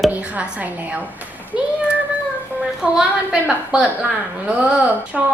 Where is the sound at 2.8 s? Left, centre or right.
Centre.